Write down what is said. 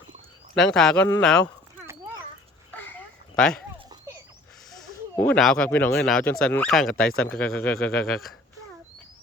นั่งถ่าก็หนาว ไป โอ้หนาวครับพี่น้องเอ้ยหนาวจนสั่นข้างกระไตสั่นกะกะกะกะกะกะ